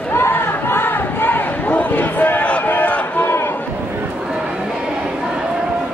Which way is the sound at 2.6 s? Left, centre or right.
Left.